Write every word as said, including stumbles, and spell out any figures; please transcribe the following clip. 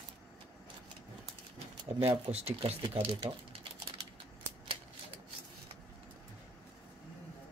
अब मैं आपको स्टिकर्स दिखा देता हूँ।